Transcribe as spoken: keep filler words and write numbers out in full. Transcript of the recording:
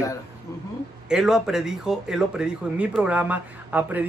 Claro. Uh-huh. Él lo predijo, él lo predijo en mi programa, ha predicho.